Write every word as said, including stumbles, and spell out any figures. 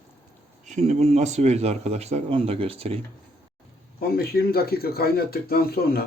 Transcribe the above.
Şimdi bunu nasıl veririz arkadaşlar, onu da göstereyim. on beş yirmi dakika kaynattıktan sonra.